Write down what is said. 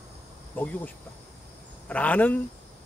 먹이고 싶다 라는.